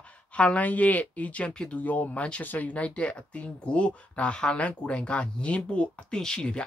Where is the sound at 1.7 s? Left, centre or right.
Left.